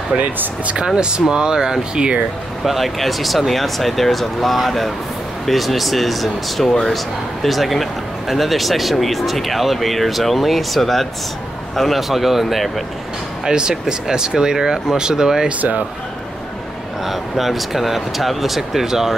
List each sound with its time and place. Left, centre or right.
0.2 s speech: right
1.3 s speech: centre
2.6 s speech: centre
13.5 s speech: centre
17.0 s speech: centre